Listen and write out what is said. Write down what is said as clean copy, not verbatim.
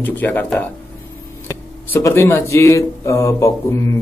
Yogyakarta. Seperti Masjid Pokung